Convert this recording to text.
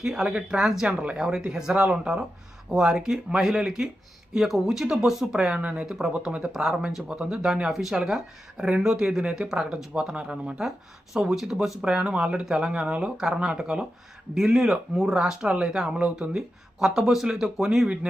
అలాగే ట్రాన్స్జెండర్లు ఎవరైతే హిజ్రాలు ఉంటారో వారికి, మహిళలకి ఈ యొక్క ఉచిత బస్సు ప్రయాణాన్ని అయితే ప్రభుత్వం అయితే ప్రారంభించబోతుంది. దాన్ని అఫీషియల్గా 2వ తేదీన అయితే ప్రకటించబోతున్నారు అనమాట. సో ఉచిత బస్సు ప్రయాణం ఆల్రెడీ తెలంగాణలో, కర్ణాటకలో, ఢిల్లీలో 3 రాష్ట్రాల్లో అయితే అమలవుతుంది. కొత్త బస్సులు అయితే కొని వీటిని